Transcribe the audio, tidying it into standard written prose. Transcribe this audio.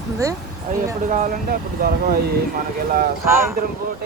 ఉంది. అవి ఎప్పుడు కావాలంటే అప్పుడు దొరకవు. అవి మనకి ఇలా సాయంత్రం పూట.